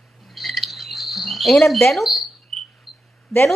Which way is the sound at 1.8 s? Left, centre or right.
Centre.